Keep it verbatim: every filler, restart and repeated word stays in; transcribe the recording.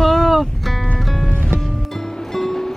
Oh.